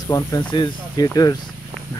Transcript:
Conferences, theatres.